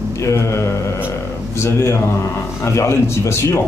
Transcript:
Vous avez un Verlaine qui va suivre.